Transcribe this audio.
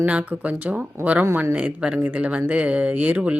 புண்ணாக்கு கொஞ்சம் உரம் மண் இது பாருங்கள், இதில் வந்து எருவில்.